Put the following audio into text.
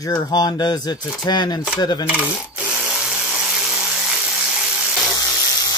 Your Hondas, it's a 10 instead of an 8.